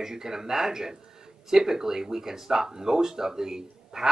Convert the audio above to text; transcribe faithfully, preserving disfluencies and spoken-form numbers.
As you can imagine, typically we can stop most of the